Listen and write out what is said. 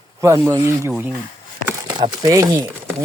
บ้านเมืองยิ่งอยู่ยิ่งอัปเปหิ